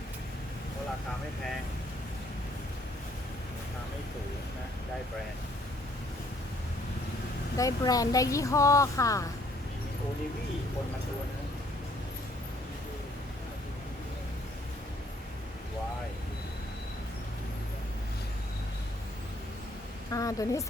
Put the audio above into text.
เพราะราคาไม่แพง ราคาไม่สูงนะ ได้แบรนด์ ได้แบรนด์ได้ยี่ห้อค่ะ มีโอลิวี่คนมาตัวนึง วาย ตัวนี้